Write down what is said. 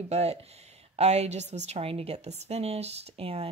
But I just was trying to get this finished, and